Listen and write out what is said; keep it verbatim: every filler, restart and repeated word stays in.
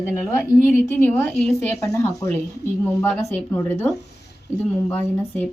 ಇದನ್ನಲ್ವಾ, ಈ ರೀತಿ ನೀವು ಇಲ್ಲಿ ಸೇಪನ್ನು ಹಾಕೊಳ್ಳಿ. ಈಗ ಮುಂಭಾಗ ಸೇಪ್ ನೋಡ್ರಿ, ಇದು ಇದು ಮುಂಭಾಗಿನ ಸೇಪ್.